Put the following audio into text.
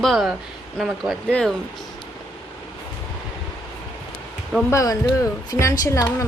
நமக்கு வந்து ரொம்ப வந்து ஃபினான்ஷியலாகவும்.